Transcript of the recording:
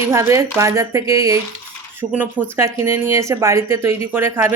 এইভাবে বাজার থেকে এই শুকনো ফুচকা কিনে নিয়ে এসে বাড়িতে তৈরি করে খাবে।